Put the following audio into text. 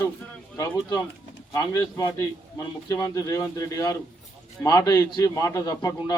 ప్రభుత్వం కాంగ్రెస్ పార్టీ మన ముఖ్యమంత్రి రేవంత్ రెడ్డి గారు మాట ఇచ్చి మాట తప్పకుండా.